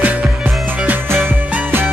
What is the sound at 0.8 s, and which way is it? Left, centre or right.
Music, right.